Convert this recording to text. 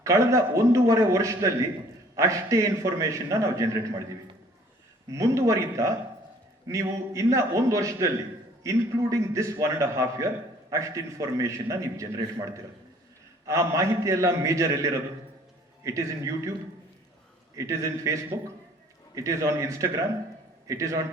ಕಳೆದ 1.5 ವರ್ಷದಲ್ಲಿ ಅಷ್ಟೇ ಇನ್ಫಾರ್ಮೇಷನ್ನ ನಾವು ಜನರೇಟ್ ಮಾಡಿದ್ದೀವಿ. ಮುಂದುವರಿತಾ ನೀವು ಇನ್ನ ಒಂದು ವರ್ಷದಲ್ಲಿ, including this 1.5 year, ಅಷ್ಟು ಇನ್ಫಾರ್ಮೇಷನ್ನ ನೀವು ಜನರೇಟ್ ಮಾಡ್ತೀರ. ಆ ಮಾಹಿತಿ ಎಲ್ಲ ಮೇಜರ್ ಎಲ್ಲಿರೋದು? It is in YouTube, it is in Facebook, it is on Instagram, it is on.